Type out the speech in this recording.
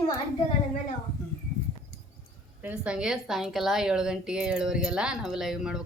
Friends, ಹಂಗೆ ಸಾಯಂಕಾಲ 7 ಗಂಟೆಗೆ 7:30ಗೆಲ್ಲ ನಾವು ಲೈವ್ ಮಾಡ್ಬೇಕು.